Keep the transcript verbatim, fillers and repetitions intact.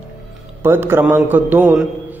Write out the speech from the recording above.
पद क्रमांक दोन.